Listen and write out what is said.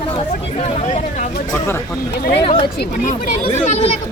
ఎవరైనా అవ్వచ్చు. ఇప్పుడు ఎందుకు?